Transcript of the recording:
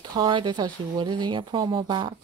Card that tells you what is in your promo box.